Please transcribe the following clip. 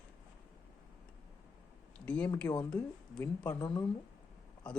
DMK வந்து win பண்ணணும்னு அது.